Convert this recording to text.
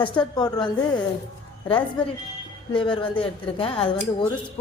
Custard powder வந்து raspberry flavour வந்து எடுத்திருக்கேன். அது வந்து 1 ஸ்பூன்.